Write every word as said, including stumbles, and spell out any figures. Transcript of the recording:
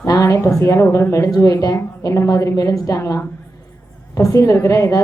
நானே பசியால் உடல் மெலிஞ்சு போயிட்டேன். என்ன மாதிரி மெலிஞ்சிட்டாங்களாம். பசியில் இருக்கிற ஏதாவது.